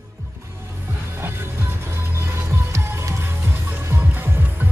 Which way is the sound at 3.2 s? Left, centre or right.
Right.